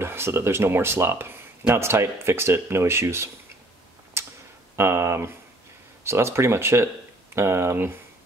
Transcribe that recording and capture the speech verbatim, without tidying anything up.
So that there's no more slop. Now it's tight, fixed it, no issues. Um, so that's pretty much it. Um,